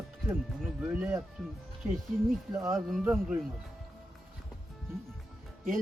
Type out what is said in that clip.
Yaptım, bunu böyle yaptım. Kesinlikle ağzından duymadım.